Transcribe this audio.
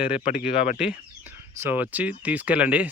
రేపటికి కాబట్టి సో వచ్చి తీసుకెళ్ళండి.